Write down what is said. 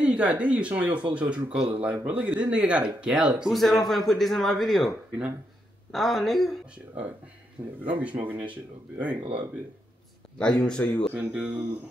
Then you showing your folks your true colors, like, bro, look at this nigga got a galaxy. Who said I'm finna put this in my video? You know? Nah, nigga. Shit, all right. Yeah, but don't be smoking this shit though, bitch. I ain't gonna lie, bitch. Like you show you. Dude.